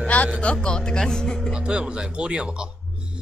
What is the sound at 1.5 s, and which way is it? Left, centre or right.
Speech, centre.